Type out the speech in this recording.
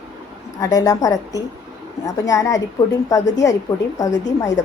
അടയെല്ലാം പരത്തി. അപ്പോൾ ഞാൻ അരിപ്പൊടിയും പകുതി അരിപ്പൊടിയും പകുതി മൈദ.